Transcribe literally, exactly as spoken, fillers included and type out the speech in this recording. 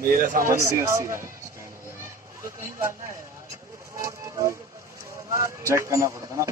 मेरा सामान अस्सी अस्सी है स्टैंड वगैरह चेक करना पड़ता ना।